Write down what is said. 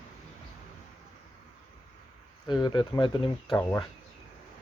เออแต่ทำไมตัวนี้มันเก่าวะ